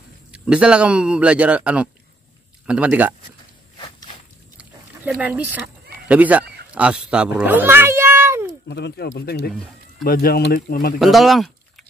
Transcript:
Bisa lah kamu belajar anu matematika? Lumayan bisa. Udah bisa. Astagfirullah. Lumayan. Matematika penting deh. Belajar matematika. Pentol, Bang.